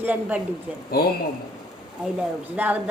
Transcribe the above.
படிச்சேன். ஓம் ஓம். அதில்.